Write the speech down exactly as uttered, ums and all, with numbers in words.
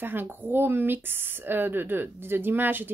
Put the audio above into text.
Faire un gros mix euh, de, de, d'images.